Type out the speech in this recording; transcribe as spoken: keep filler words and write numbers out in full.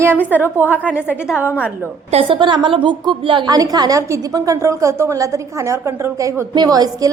आणि आम्ही सर्व पोहा खाण्यासाठी धावा मारलो. तसं पण आम्हाला भूक खूप लागली आणि खाण्यावर किती पण कंट्रोल करतो म्हणला तरी खाण्यावर कंट्रोल काही होत. मी व्हॉइस केला.